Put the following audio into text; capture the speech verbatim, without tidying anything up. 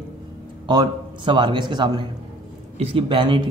और सब हार गए इसके सामने। इसकी बहन ही।